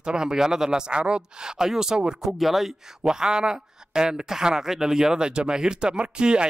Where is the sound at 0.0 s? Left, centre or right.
Centre.